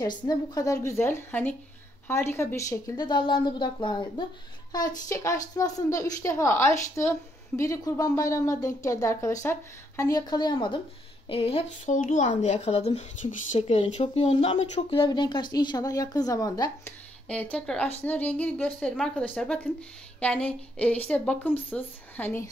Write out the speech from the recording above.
İçerisinde bu kadar güzel, hani harika bir şekilde dallandı budaklandı. Ha, çiçek açtı aslında 3 defa açtı. Biri Kurban Bayramı'na denk geldi arkadaşlar. Hani yakalayamadım. Hep solduğu anda yakaladım. Çünkü çiçeklerin çok yoğundu ama çok güzel bir renk açtı. İnşallah yakın zamanda tekrar açtığında rengini gösteririm arkadaşlar. Bakın yani işte bakımsız, hani.